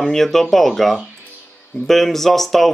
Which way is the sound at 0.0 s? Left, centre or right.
Centre.